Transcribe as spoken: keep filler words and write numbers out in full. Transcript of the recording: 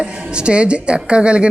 Stage ఎక్కగలిగిన.